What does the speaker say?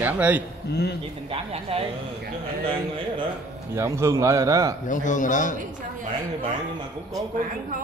Cảm đi. Ừ. Chuyện tình cảm với ảnh đi. Chứ ảnh đang ấy rồi đó. Giờ ông thương lại rồi đó. Giờ ông thương rồi đó. Bạn thì bạn nhưng mà cũng có.